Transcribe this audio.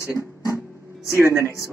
See you in the next one.